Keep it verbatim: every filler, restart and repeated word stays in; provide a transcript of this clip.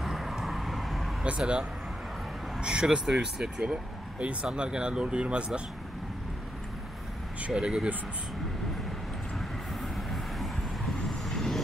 Mesela şurası da bir bisiklet yolu ve insanlar genelde orada yürümezler. Şöyle görüyorsunuz.